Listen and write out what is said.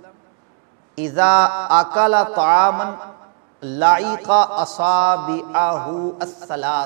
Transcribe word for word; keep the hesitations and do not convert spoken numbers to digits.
इज़ा अकल तआमन लाइका असाबिअहु अस्सलासा।